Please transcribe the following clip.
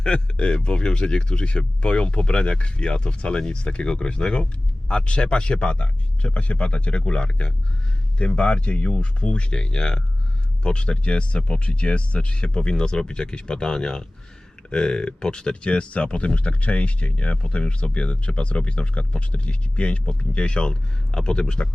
Bo wiem, że niektórzy się boją pobrania krwi, a to wcale nic takiego groźnego. A trzeba się badać. Trzeba się badać regularnie. Tym bardziej już później, nie? Po 40, po 30, czy się powinno zrobić jakieś badania. Po 40, a potem już tak częściej, nie? Potem już sobie trzeba zrobić na przykład po 45, po 50, a potem już tak.